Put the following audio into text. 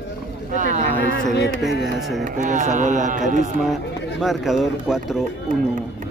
Ay, se le pega esa bola a Carisma. Marcador 4-1.